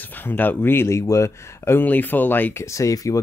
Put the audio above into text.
Found out really were only for, like, say if you were